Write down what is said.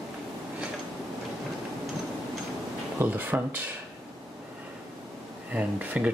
Pull the front and finger.